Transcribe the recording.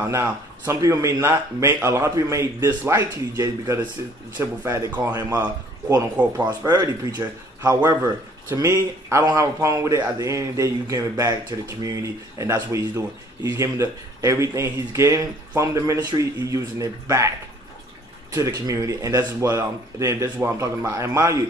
Now, some people a lot of people may dislike TD Jakes because of the simple fact they call him a quote-unquote prosperity preacher. However, to me, I don't have a problem with it. At the end of the day, you give it back to the community, and that's what he's doing. He's giving everything he's getting from the ministry, he's using it back to the community, and that's what I'm talking about. And mind you,